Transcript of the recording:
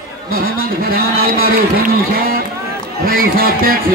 Mohammad Farhan Almaroof Shah, Raees of Taxila.